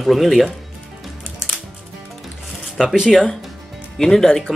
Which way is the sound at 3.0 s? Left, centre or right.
Centre.